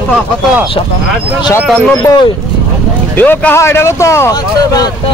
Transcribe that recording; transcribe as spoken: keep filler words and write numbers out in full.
সাতানব্বই। এ কাহা এটা কত?